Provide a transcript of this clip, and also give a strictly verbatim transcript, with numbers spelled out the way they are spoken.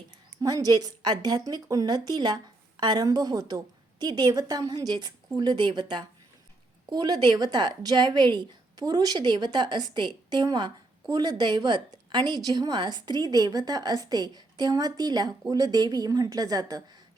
म्हणजेच आध्यात्मिक उन्नतीला आरंभ होतो. ती देवता म्हणजेच कुलदेवता. कुलदेवता ज्यावेळी पुरुष देवता असते तेव्हा कुलदैवत आणि जेव्हा स्त्री देवता असते तेव्हा तिला कुलदेवी म्हटलं जातं.